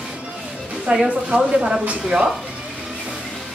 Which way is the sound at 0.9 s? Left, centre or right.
Right.